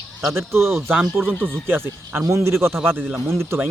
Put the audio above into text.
তাদের তো যান পর্যন্ত ঝুঁকি আছে। আর মন্দিরের কথা বাদে দিলাম, মন্দির তো ভেঙে।